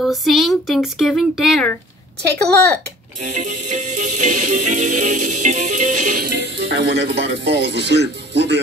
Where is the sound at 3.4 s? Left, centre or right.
Right.